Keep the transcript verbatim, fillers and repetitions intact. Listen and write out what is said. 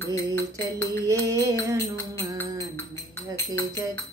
ले चलिए हनुमान मैया के जग।